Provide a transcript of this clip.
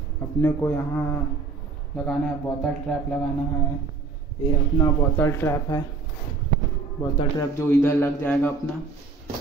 अपने को यहाँ लगाना है, बोतल ट्रैप लगाना है। ये अपना बोतल ट्रैप है, बोतल ट्रैप जो इधर लग जाएगा अपना।